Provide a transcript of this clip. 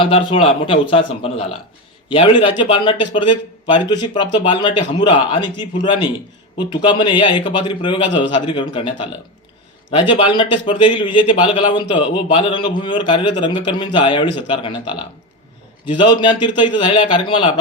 धमाकेदार सोहळा मोठ्या उत्साहात संपन्न झाला. यावेळी राज्य बालनाट्य स्पर्धेत पारितोषिक प्राप्त बालनाट्य हमुरा आणि ती फुलराणी व तुकामने या एकपात्री प्रयोगाचं सादरीकरण करण्यात आलं. राज्य बालनाट्य स्पर्धेतील विजेते बालकलावंत व बालरंगभूमीवर कार्यरत रंगकर्मींचा यावेळी सत्कार करण्यात आला. जिजाऊ ज्ञानतीर्थ इथं झालेल्या कार्यक्रमाला.